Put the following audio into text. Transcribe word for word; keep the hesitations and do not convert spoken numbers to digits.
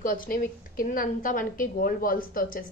వచ్చినాయి. కింద అంతా మనకి గోల్డ్ బాల్స్ తో వచ్చేసింది.